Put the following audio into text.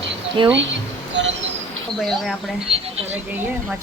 એવું. તો ભાઈ, હવે આપણે ઘરે જઈએ.